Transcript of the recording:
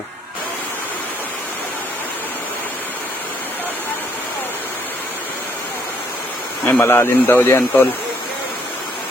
Ay, malalim daw diyan, tol.